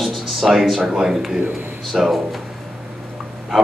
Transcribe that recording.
Sites are going to do. So.